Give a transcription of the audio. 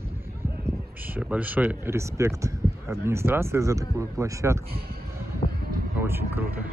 Вообще большой респект администрации за такую площадку. Очень круто.